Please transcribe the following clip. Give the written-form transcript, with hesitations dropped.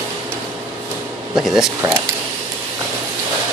Look at this crap.